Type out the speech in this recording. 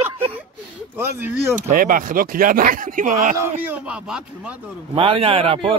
Бози биё. Э, ба худо кидат накунӣ бо ман. Ало биё, ма батл ма дорум. Ман ин аэропорт.